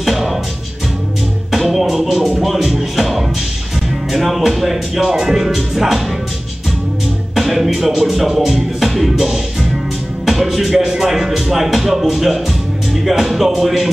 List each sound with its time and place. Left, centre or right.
0.0 s music: centre
1.5 s music: centre
4.1 s speech: centre
7.3 s music: centre
13.0 s speech: centre